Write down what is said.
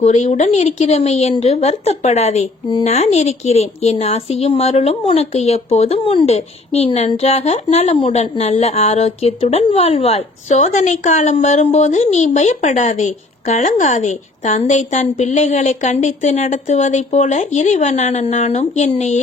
குறையுடன் இருக்கிறோமே என்று வருத்தப்படாதே. நான் இருக்கிறேன். என் ஆசியும் அருளும் உனக்கு எப்போதும் உண்டு. நீ நன்றாக நலமுடன் நல்ல ஆரோக்கியத்துடன் வாழ்வாய். சோதனை காலம் வரும்போது நீ பயப்படாதே, கலங்காதே. தந்தை தன் பிள்ளைகளை கண்டித்து நடத்துவதைப் போல இறைவனான நானும் என்னை